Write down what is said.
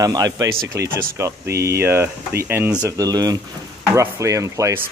I've basically just got the ends of the loom roughly in place.